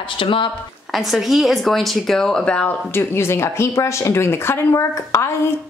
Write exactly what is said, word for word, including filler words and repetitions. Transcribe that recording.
Patched him up. And so he is going to go about do, using a paintbrush and doing the cut-in work. I